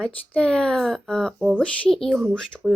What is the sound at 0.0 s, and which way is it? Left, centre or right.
Speech, centre.